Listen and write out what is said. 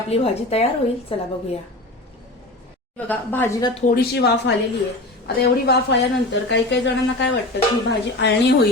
आपली भाजी तयार होईल. चला बघूया. बघा, भाजीला थोडीशी वाफ आलेली आहे. आता एवढी वाफ आल्यानंतर काही काही जणांना काय वाटतं की भाजी आळणी होईल.